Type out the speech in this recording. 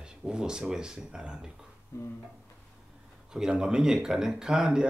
Uvutse wese arandikwa kugira ngo amenyekane kandi.